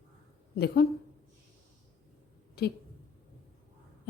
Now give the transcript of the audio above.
দেখুন, ঠিক।